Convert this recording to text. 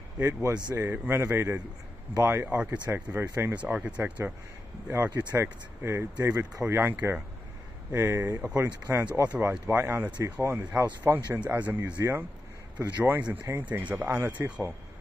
It was renovated by architect, a very famous architect David Koyanker, according to plans authorized by Anna Ticho, and the house functions as a museum for the drawings and paintings of Anna Ticho.